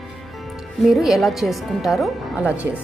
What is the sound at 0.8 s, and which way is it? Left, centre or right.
A woman's voice, centre.